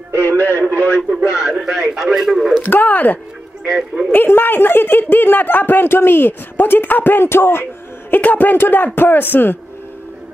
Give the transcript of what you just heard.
Amen. Glory to God. Right. Hallelujah. God, it did not happen to me, but it happened to that person.